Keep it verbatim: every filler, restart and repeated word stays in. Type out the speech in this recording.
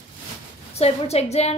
So ఇప్పుడు check చేయండి.